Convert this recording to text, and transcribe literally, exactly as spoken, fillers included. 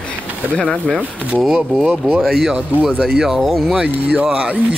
É do Renato mesmo? Boa, boa, boa. Aí, ó, duas aí, ó. Uma aí, ó. Aí.